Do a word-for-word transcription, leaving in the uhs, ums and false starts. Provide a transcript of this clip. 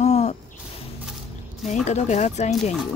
然后每一个都给它沾一点油。